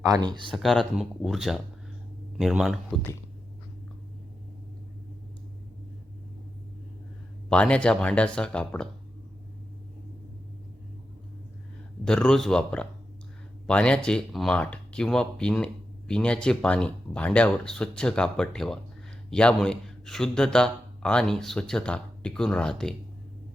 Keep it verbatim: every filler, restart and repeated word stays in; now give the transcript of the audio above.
आणि सकारात्मक ऊर्जा निर्माण होते. पाण्याच्या भांड्याचा कापड दररोज वापरा. पाण्याचे माठ किंवा पिन पिण्याचे पाणी भांड्यावर स्वच्छ कापड ठेवा. यामुळे शुद्धता आणि स्वच्छता टिकून राहते.